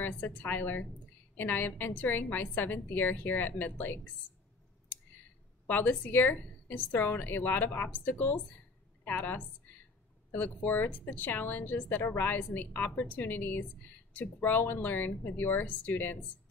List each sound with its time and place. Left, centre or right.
0.0 s a woman's voice: left
5.7 s a woman's voice: left